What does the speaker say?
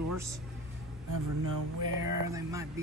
Source. Never know where they might be.